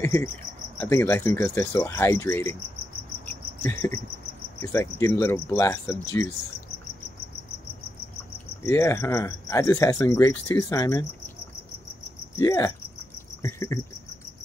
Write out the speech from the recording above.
I think it likes them because they're so hydrating. It's like getting a little blast of juice. Yeah, huh? I just had some grapes too, Simon. Yeah.